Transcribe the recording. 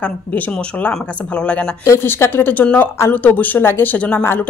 কারণ বেশি মশলা আমার কাছে ভালো লাগে না। এই ফিশ কাটলেটের জন্য আলু তো অবশ্যই লাগে, সেজন্য আমি আলুটা